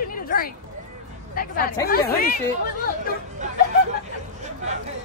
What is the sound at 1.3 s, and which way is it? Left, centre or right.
Speech, left.